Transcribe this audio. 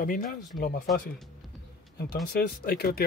Cabina es lo más fácil. Entonces hay que